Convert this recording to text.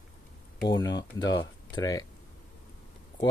1, 2, 3,